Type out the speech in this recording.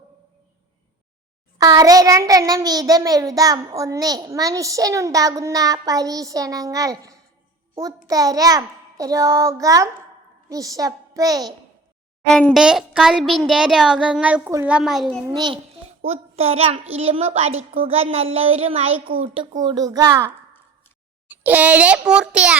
6. രണ്ടെണ്ണം വീതം എഴുതാം. 1. മനുഷ്യനുണ്ടാകുന്ന പരീക്ഷണങ്ങൾ. ഉത്തരം: രോഗം, വിശപ്പ്. 2. ഖൽബിന്റെ രോഗങ്ങൾക്കുള്ള മരുന്ന്. ഉത്തരം: ഇൽമ് പഠിക്കുക, നല്ലവരുമായി കൂട്ടുകൂടുക. 7. പൂർത്തിയാ.